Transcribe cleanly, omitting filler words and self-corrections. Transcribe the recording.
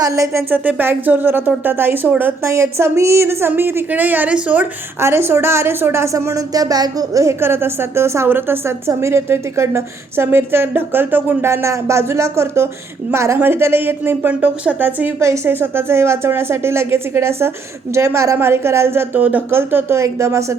चाललंय त्यांचं, ते बॅग जोरजोरात ओढतात, आई सोडत नाही आहेत. समीर समीर इकडे ये, अरे सोड, अरे सोडा, अरे सोडा असं म्हणून त्या बॅग हे करत असतात, सावरत असतात. समीर येतोय तिकडनं, समीर त्या ढकलतो गुंडांना, बाजूला करतो. मारामारी त्याला येत नाही, पण तो स्वतःचेही पैसे स्वतःचं हे वाचवण्यासाठी लगेच इकडे असं म्हणजे मारामारी करायला जातो, ढकलतो तो एकदम असं.